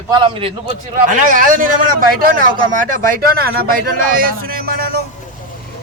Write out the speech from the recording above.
చెప్పాలా మీరు ఎందుకు వచ్చిర్రా? అన్న కాదు, నేను ఏమన్నా బయట ఒక మాట బయట అన్న, బయట చేస్తున్నా ఏమన్నా నువ్వు?